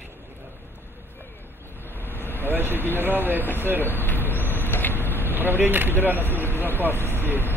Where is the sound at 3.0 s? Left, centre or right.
Right.